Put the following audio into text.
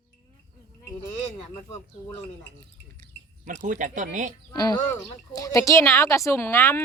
นี่เด้เนี่ยมันเพิ่มคูลงนี่น่ะนี่ มันคู่จากต้นนี้ อืม เออมันคู ตะกี้นะเอากระสุ่มงำ